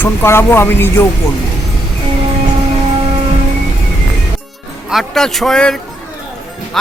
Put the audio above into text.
করাবো, আমি নিজেও করব। 8টা 6-এর।